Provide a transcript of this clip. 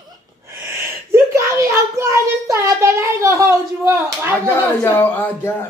You got me off guard this time, baby. I ain't gonna hold you up. I got it, y'all. I got.